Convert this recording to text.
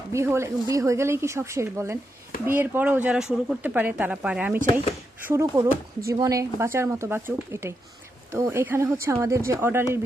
বিয়ে হয়ে গেলেই কি সব শেষ বলেন? বিয়ের পরেও যারা শুরু করতে পারে তারা পারে। আমি চাই শুরু করুক, জীবনে বাঁচার মতো বাঁচুক, এটাই। তো এখানে হচ্ছে আমাদের যে অর্ডারের।